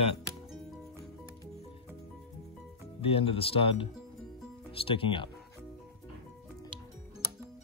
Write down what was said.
Got the end of the stud sticking up.